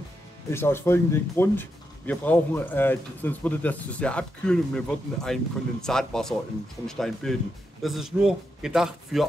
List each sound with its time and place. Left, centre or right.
0.5 s a man's voice: centre